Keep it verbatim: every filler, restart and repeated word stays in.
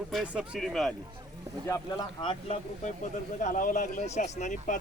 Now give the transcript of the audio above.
रुपये सबसिडी मिळाली. म्हणजे आपल्याला आठ लाख रुपये पदरचं घालावं लागलं, शासनाने पाच.